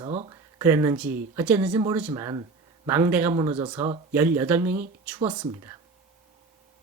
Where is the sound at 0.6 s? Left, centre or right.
Centre.